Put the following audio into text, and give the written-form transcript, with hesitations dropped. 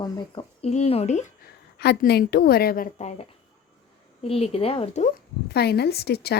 ಇಲ್ಲಿ ನೋಡಿ 18.5 ಬರ್ತಾಯಿದೆ. ಇಲ್ಲಿಗಿದೆ ಅವ್ರದ್ದು ಫೈನಲ್ ಸ್ಟಿಚ್.